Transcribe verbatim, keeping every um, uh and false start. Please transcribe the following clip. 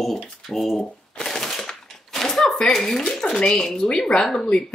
Oh, oh. That's not fair. You read the names. We randomly